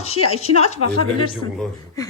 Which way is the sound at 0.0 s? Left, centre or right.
Centre.